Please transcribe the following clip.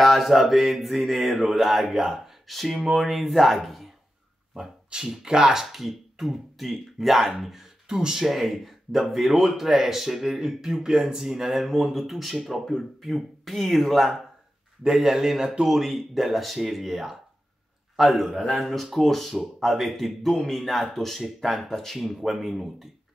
Casa Benzinero, raga. Simone Inzaghi, ma ci caschi tutti gli anni. Tu sei davvero, oltre a essere il più piangina nel mondo, tu sei proprio il più pirla degli allenatori della Serie A. Allora, l'anno scorso avete dominato 75 minuti.